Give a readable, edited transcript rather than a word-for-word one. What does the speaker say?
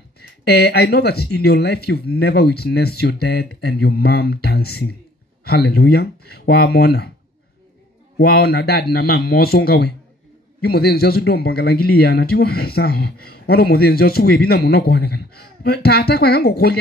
I know that in your life you've never witnessed your dad and your mom dancing. Hallelujah. Wamona. Waona dad na mom mosũnga we. Yu mũthĩnzĩo ũsu ndũmbongela 100,000, tiw'o? Sawa. Ũndũ mũthĩnzĩo ũsu wĩ vinya mũno kwonekana. Tata, kweka ngũkũlya.